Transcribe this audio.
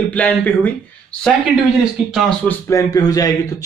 Plane पे हुई, second division इसकी ट्रांसवर्स प्लेन पे हो जाएगी। तो।